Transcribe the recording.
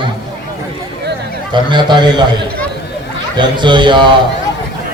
करण्यात आलेलं आहे. त्यांचं या.